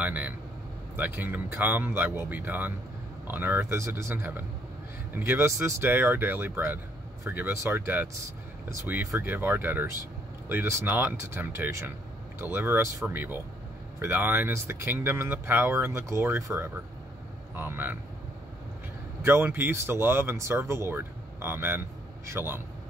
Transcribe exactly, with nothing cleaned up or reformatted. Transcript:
Name. Thy kingdom come, thy will be done, on earth as it is in heaven. And give us this day our daily bread. Forgive us our debts, as we forgive our debtors. Lead us not into temptation. Deliver us from evil. For thine is the kingdom and the power and the glory forever. Amen. Go in peace to love and serve the Lord. Amen. Shalom.